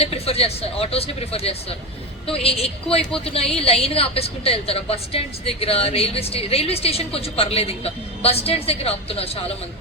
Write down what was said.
Prefer చేస్తారు, autos ని prefer చేస్తారు. సో ఎక్కువ అయిపోతున్నాయి, లైన్ గా ఆపేసుకుంటూ వెళ్తారు బస్ స్టాండ్స్ దగ్గర. రైల్వే స్టేషన్ కొంచెం పర్లేదు, ఇంకా బస్ స్టాండ్స్ దగ్గర ఆపుతున్నారు చాలా మంది.